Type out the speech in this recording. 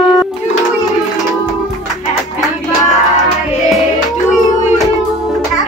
Happy birthday to you.